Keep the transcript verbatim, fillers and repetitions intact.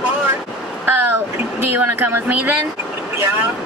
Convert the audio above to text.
Oh, do you want to come with me then? Yeah.